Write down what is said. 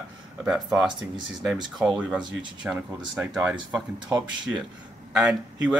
About fasting. His name is Cole. He runs a YouTube channel called The Snake Diet. He's fucking top shit. And he went